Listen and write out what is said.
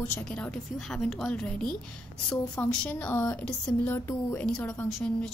Check it out if you haven't already. So function, it is similar to any sort of function which